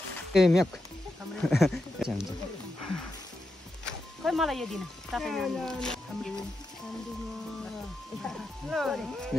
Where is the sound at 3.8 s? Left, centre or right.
Centre.